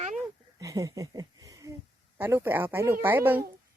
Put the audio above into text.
ไปลูกไปเอาไปลูกไปเบิง